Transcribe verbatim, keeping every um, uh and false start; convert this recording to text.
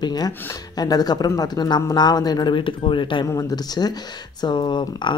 And அதுக்கப்புறம் பார்த்திங்கன்னா நம்ம நான் வந்து என்னோடய வீட்டுக்கு போக வேண்டிய டைமும் வந்துடுச்சு. ஸோ.